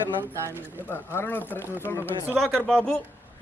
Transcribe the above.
Sudhakar Babu.